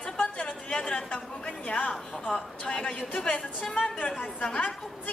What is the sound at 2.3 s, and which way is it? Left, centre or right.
Speech, left.